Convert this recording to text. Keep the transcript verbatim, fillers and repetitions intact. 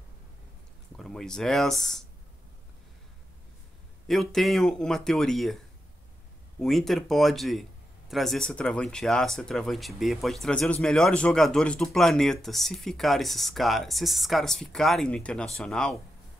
Agora Moisés. Eu tenho uma teoria. O Inter pode trazer centroavante A, centroavante B, pode trazer os melhores jogadores do planeta. Se ficar esses caras, se esses caras ficarem no Internacional,